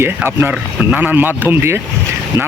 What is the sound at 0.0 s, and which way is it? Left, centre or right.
Speech, right.